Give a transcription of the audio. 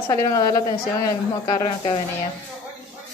Salieron a darle atención en el mismo carro en el que venía.